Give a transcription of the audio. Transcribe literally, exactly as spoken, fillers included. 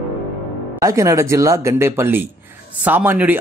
కాకినాడ జిల్లా గండేపల్లి సామాన్యుడి.